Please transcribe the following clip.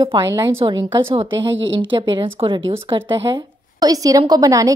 जो fine lines और wrinkles होते हैं ये इनके अपीयरेंस को रिड्यूस करता है। तो इस सीरम को बनाने